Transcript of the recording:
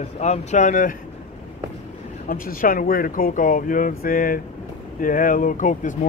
I'm just trying to wear the coke off, you know what I'm saying? Yeah, I had a little coke this morning.